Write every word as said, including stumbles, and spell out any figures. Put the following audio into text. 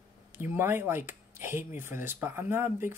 You might like hate me for this, but I'm not a big